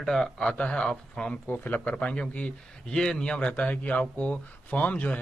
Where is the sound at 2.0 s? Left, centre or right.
Left.